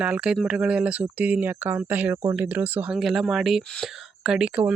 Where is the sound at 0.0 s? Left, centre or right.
Right.